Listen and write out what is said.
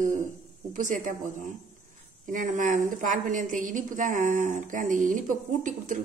உப்பு சேர்த்தா போதும். ஏன்னா நம்ம வந்து பால் பணியாரத்தில் இனிப்பு தான் இருக்குது. அந்த இனிப்பை கூட்டி கொடுத்துருக்கு.